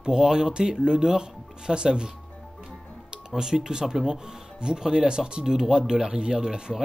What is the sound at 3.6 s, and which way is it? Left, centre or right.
Speech, right.